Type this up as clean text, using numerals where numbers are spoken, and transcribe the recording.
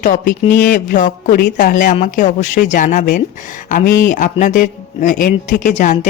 Topic নিয়ে vlog করি তাহলে আমাকে অবশ্যই জানাবেন, আমি আপনাদের এন্ড থেকে জানতে।